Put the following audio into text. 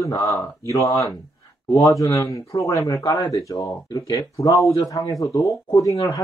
나 이러한 도와주는 프로그램을 깔아야 되죠. 이렇게 브라우저 상에서도 코딩을 할